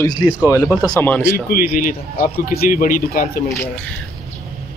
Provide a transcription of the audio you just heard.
इसलिए इसको अवेलेबल था सामान इसका? बिल्कुल इजीली था, आपको किसी भी बड़ी दुकान से मिल जाएगा।